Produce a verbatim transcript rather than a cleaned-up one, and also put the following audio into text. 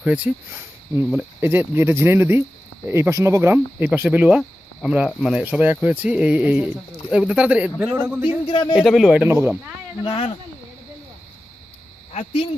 হয়েছি। উম, মানে এই যে এটা ঝিনাই নদী, এই পাশে নবগ্রাম, এই পাশে বেলুয়া, আমরা মানে সবাই এক হয়েছি। এই এই এই তাড়াতাড়ি। তিন গ্রামে। এটা বেলুয়া, এটা নবগ্রাম। না না, আর তিন।